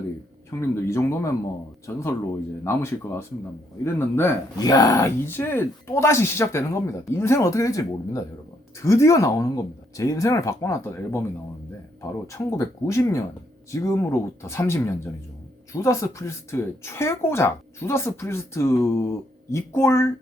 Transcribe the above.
형님들 이 정도면 뭐 전설로 이제 남으실 것 같습니다. 뭐 이랬는데 이야, 이제 또다시 시작되는 겁니다. 인생은 어떻게 될지 모릅니다, 여러분. 드디어 나오는 겁니다. 제 인생을 바꿔놨던 앨범이 나오는데 바로 1990년, 지금으로부터 30년 전이죠. 주다스 프리스트의 최고작, 주다스 프리스트 equal.